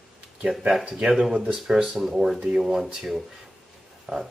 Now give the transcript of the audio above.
get back together with this person, or do you want to